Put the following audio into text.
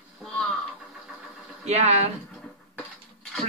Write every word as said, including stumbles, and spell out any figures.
Whoa. Yeah.